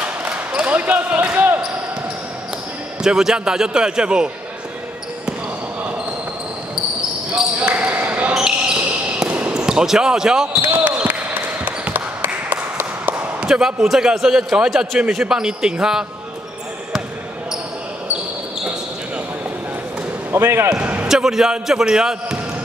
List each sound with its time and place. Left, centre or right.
0.0 s basketball bounce: centre
3.0 s a man's voice: centre
7.5 s basketball bounce: centre
10.6 s basketball bounce: right
11.1 s a sound: centre
13.5 s a man's voice: centre
20.2 s speech: right
20.7 s a sound: centre
21.1 s speech: centre